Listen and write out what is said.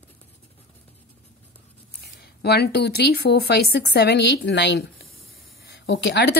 1 2 3 4 5 6 7 8 9. Okay, அடுத்து.